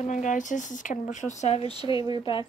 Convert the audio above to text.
On, guys? This is Commercial Savage. Today we're back.